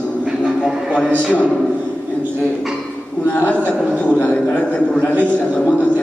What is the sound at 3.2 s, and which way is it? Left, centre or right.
A man's voice, left.